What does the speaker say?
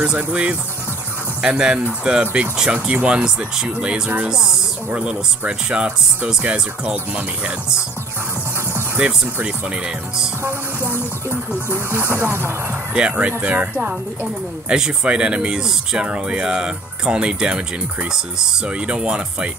I believe. And then the big chunky ones that shoot lasers or little spread shots, those guys are called mummy heads. They have some pretty funny names. Yeah, right there. As you fight enemies, generally, colony damage increases, so you don't want to fight